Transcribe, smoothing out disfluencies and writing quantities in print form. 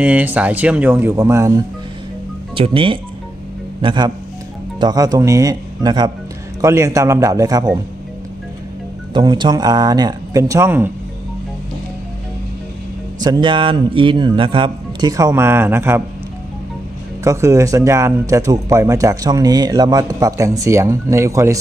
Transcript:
มีสายเชื่อมโยงอยู่ประมาณ จุดนี้ นะครับ ต่อเข้าตรงนี้นะครับ ก็เรียงตามลำดับเลยครับผม ตรงช่อง R เนี่ยเป็นช่อง สัญญาณ in นะครับที่เข้ามานะครับ ก็คือสัญญาณจะถูกปล่อยมาจากช่องนี้ แล้วมาปรับแต่งเสียงใน Equalizer.